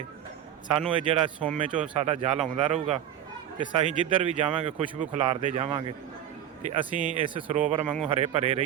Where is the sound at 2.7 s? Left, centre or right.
Right.